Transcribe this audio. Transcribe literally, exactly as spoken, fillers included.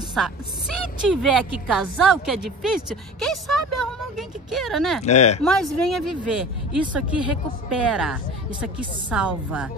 Se tiver que casar, o que é difícil, quem sabe arruma alguém que queira, né? É. Mas venha viver. Isso aqui recupera, isso aqui salva.